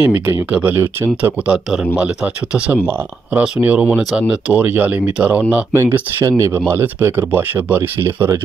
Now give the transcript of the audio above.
የሚገኙ ቀበሌዎችን ተቆጣጠርን ማለታቸው ተሰማ። ራሱን የኦሮሞ ነጻነት ጦር እያለ የሚጠራውና መንግስት ሸኔ በማለት በቅርቡ አሸባሪ ሲል የፈረጀው